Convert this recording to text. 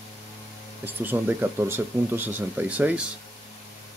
Estos son de 14.66.